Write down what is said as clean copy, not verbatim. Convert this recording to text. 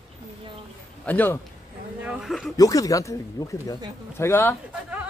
안녕. 안녕. 안녕. 욕해도 괜찮다, 여기. 욕해도 괜찮다. 잘 가.